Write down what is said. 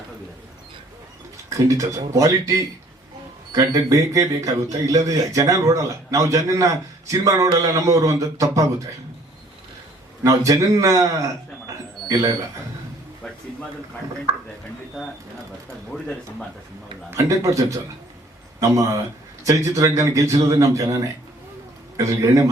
ಖಂಡಿತ sir, quality content ಬೇಕೇ ಬೇಕಾಗುತ್ತೆ. ಇಲ್ಲಾಂದ್ರೆ ಜನ ನೋಡಲ್ಲ. ನಾವು ಜನನ್ನ ಸಿನಿಮಾ ನೋಡಲ್ಲ ನಮ್ಮವರು ಅಂತ ತಪ್ಪಾಗುತ್ತೆ. ನಾವು ಜನನ್ನ ಇಲ್ಲ ಇಲ್ಲ. ಬಟ್ ಸಿನಿಮಾದಲ್ಲಿ ಕಂಟೆಂಟ್ ಇದ್ರೆ ಖಂಡಿತ ಜನ ಬರ್ತಾರೆ, ನೋಡಿದ್ದಾರೆ ಸಿನಿಮಾ ಅಂತ ಸಿನಿಮಾಗಳನ್ನ. 100% ಸರ್. ನಮ್ಮ ಚಲನಚಿತ್ರರಂಗನ ಗೆಲ್ಸಿರೋದು ನಮ್ಮ ಜನನೇ, ಅದ್ರಲ್ಲಿ ಎರಡನೇ.